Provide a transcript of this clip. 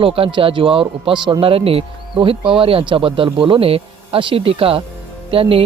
लोकांच्या जीवावर उपास सोडणाऱ्यांनी रोहित पवार यांच्याबद्दल बोलू नये, अशी टीका त्यांनी.